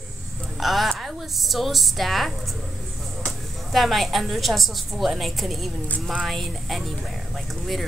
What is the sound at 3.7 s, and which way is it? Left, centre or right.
A woman's voice, centre.